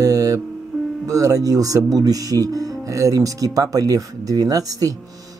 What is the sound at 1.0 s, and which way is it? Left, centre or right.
Speech, right.